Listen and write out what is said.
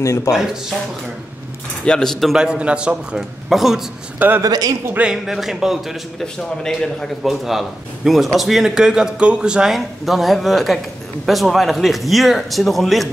In de pan. Het blijft sappiger. Ja, dus dan blijft het inderdaad sappiger. Maar goed, we hebben één probleem. We hebben geen boter, dus ik moet even snel naar beneden en dan ga ik even boter halen. Jongens, als we hier in de keuken aan het koken zijn, dan hebben we, kijk, best wel weinig licht. Hier zit nog een licht.